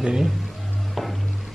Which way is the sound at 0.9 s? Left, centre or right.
Centre.